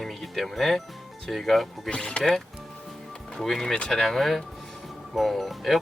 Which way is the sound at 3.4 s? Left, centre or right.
Centre.